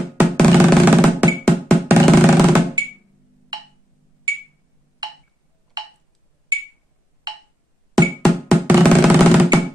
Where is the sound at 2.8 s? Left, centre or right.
Centre.